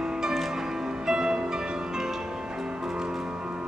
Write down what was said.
(no speech)